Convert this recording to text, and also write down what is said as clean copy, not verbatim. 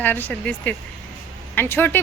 आरशात दिसते आणि छोटी.